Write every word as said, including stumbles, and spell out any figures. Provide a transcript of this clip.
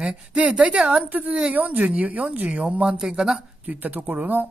ね。で、大体アントゥトゥでよんじゅうに、よんじゅうよんまん点かなといったところの。